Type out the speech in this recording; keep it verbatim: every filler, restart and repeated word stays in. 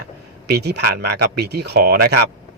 ปีที่ผ่านมากับปีที่ขอนะครับ